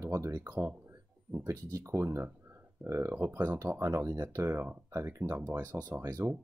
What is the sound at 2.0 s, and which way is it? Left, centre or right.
Speech, right.